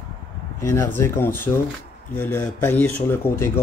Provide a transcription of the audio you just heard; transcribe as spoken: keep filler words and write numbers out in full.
Rien à redire contre ça. Il y a le panier sur le côté gauche.